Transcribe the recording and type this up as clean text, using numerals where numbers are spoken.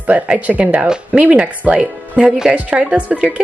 But I chickened out. Maybe next flight. Have you guys tried this with your kids?